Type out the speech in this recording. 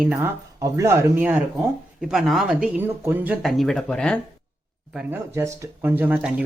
அவ்வளோ அருமையாக இருக்கும். இப்போ நான் வந்து இன்னும் கொஞ்சம் தண்ணி விட போகிறேன். பாருங்கள், ஜஸ்ட் கொஞ்சமாக தண்ணி.